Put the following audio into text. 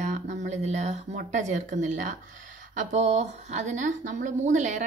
നമ്മളിതിൽ മുട്ട ചേർക്കുന്നില്ല. അപ്പോൾ അതിന് നമ്മൾ 3 ലെയർ.